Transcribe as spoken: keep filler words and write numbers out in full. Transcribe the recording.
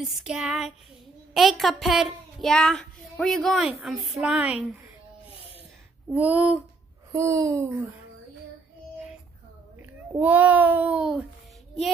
Sky. Hey, Cuphead. Yeah. Where you going? I'm flying. Woo hoo. Whoa.